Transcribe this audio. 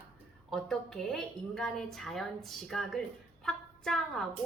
어떻게 인간의 자연 지각을 확장하고.